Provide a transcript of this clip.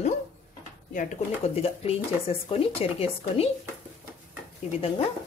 ఈ అటుకుల్ని కొద్దిగా క్లీన్ చేసేసుకొని చెరిగేసుకొని ఈ విధంగా.